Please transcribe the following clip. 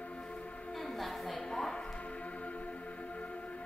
And left leg back.